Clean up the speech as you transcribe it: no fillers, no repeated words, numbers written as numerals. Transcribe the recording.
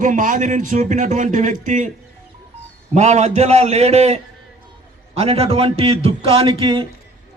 మాదిరిని చూపినటువంటి వ్యక్తి మా మధ్యలో లేడే అనేటటువంటి దుఃఖానికి.